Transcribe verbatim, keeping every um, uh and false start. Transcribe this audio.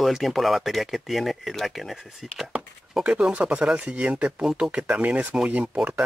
Todo el tiempo la batería que tiene es la que necesita. Ok, pues vamos a pasar al siguiente punto que también es muy importante.